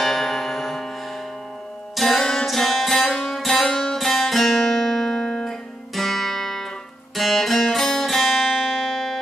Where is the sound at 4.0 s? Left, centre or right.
Centre.